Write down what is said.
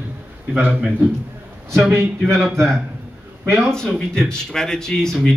development. So we developed that. We did strategies and we